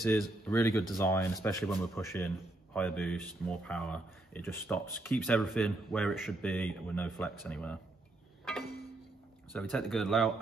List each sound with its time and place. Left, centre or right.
0.0 s speech: centre
9.5 s speech: centre